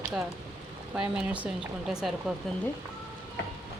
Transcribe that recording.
ఒక 5 మినిట్స్ ఉంచుకుంటే సరిపోతుంది.